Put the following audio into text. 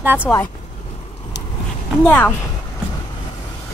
That's why. Now,